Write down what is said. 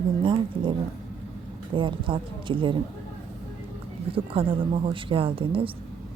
Günler dilerim değerli takipçilerim. YouTube kanalıma hoş geldiniz.